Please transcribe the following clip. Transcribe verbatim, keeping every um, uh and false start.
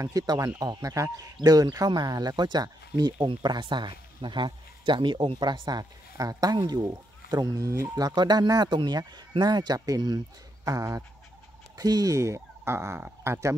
างทิศตะวันออกนะคะ เดินเข้ามาแล้วก็จะมีองค์ปราสาทนะคะ จะมีองค์ปราสาทตั้งอยู่ตรงนี้ แล้วก็ด้านหน้าตรงนี้น่าจะเป็น ที่ อาจจะ